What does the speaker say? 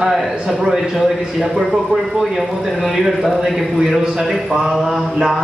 Se aprovechó de que si era cuerpo a cuerpo íbamos a tener la libertad de que pudiera usar espadas, lanzas.